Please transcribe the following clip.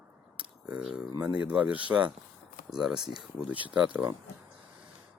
В мене є два вірша, зараз їх буду читати вам.